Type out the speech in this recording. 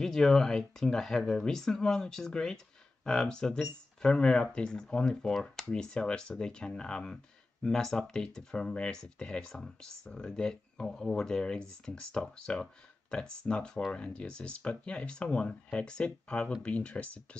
Video, I think I have a recent one, which is great. So this firmware update is only for resellers, so they can mass update the firmwares if they have some over their existing stock. So that's not for end users. But yeah, if someone hacks it, I would be interested to